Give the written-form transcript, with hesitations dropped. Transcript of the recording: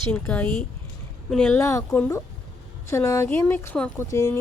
ಮೆಣಸಿನ್ಕಾಯಿ ಇವನ್ನೆಲ್ಲ ಹಾಕ್ಕೊಂಡು ಚೆನ್ನಾಗಿ ಮಿಕ್ಸ್ ಮಾಡ್ಕೊತೀನಿ.